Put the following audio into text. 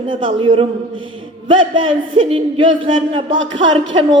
Dalıyorum. Ve ben senin gözlerine bakarken.